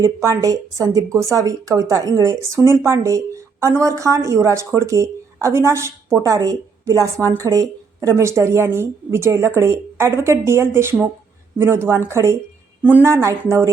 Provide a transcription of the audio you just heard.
Dilip Pande, Sandeep Gosavi, Kavita Ingale, Sunil Pande, Anwar Khan, Yuvraj Khodke, Avinash Potare, Vilas Wankhede, Ramesh Daryani, Vijay Lakde, advocate DL Deshmukh, Vinod Wankhede, Munna Naik Navare.